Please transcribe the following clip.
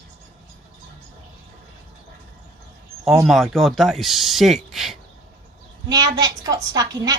Oh my God, that is sick. Now that's got stuck in that.